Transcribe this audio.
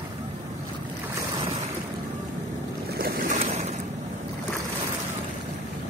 (no speech)